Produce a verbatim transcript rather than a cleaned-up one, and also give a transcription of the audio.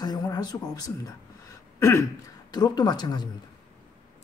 사용을 할 수가 없습니다. Drop도 마찬가지입니다.